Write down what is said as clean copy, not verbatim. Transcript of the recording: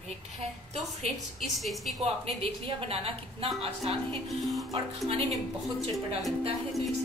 है। तो फ्रेंड्स, इस रेसिपी को आपने देख लिया, बनाना कितना आसान है और खाने में बहुत चटपटा लगता है। तो इसे